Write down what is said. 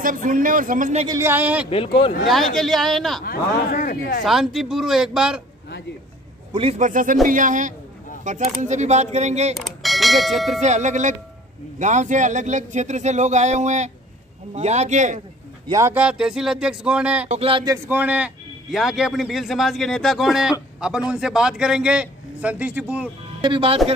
सब सुनने और समझने के लिए आए हैं, बिल्कुल न्याय के लिए आए हैं ना। शांतिपूर्वक एक बार पुलिस प्रशासन भी यहाँ है, प्रशासन से भी बात करेंगे। पूरे क्षेत्र से अलग अलग गांव से अलग अलग क्षेत्र से लोग आए हुए हैं। यहाँ का तहसील अध्यक्ष कौन है, चौकला अध्यक्ष कौन है, यहाँ के अपनी भील समाज के नेता कौन है, अपन उनसे बात करेंगे। संतुष्टिपुर से भी बात करेंगे।